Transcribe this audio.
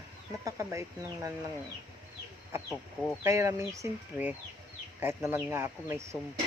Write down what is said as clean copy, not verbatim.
Napakabait naman ng apo ko. Kaya namin siyempre, kahit naman nga ako may sumpa.